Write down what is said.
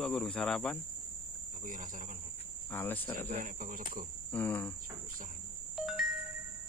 Aku urung sarapan. Aku ya sarapan. Males sarapan. Saya nek bakul sego. Susah.